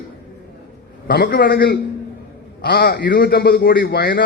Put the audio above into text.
നമുക്ക് വേണമെങ്കിൽ ആ 250 കോടി വയനാട്.